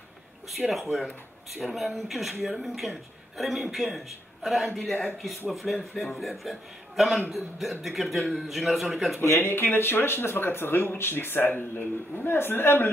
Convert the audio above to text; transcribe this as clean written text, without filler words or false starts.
وسير أخويا أنا سير، ما يمكنش ليا، ما يمكنش، راه ما يمكنش، راه عندي لاعب كيسوى فلان فلان فلان فلان، لا من الذكر ديال ال génération اللي كانت. يعني كاين هادشي، علاش الناس ما كتغيوتش ديك الساعة الناس الأمن.